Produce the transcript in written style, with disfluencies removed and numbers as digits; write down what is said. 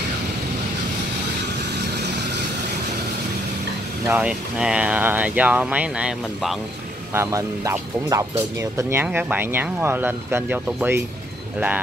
Rồi do mấy nay mình bận mà mình đọc cũng đọc được nhiều tin nhắn các bạn nhắn lên kênh YouTube là.